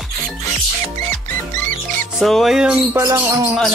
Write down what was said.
So, ayun pa lang ang